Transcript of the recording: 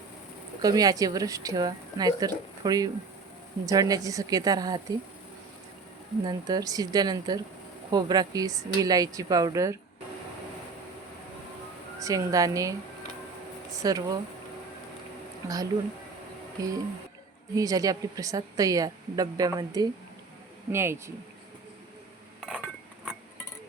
कमी आचेवरच ठेवा, नाहीतर थोडी झडण्याची शक्यता राहते. नंतर शिजल्यानंतर खोबरा किस, विलायची पावडर, शेंगदाणे सर्व घालून ही झाली आपली प्रसाद तयार. डब्यामध्ये न्यायची.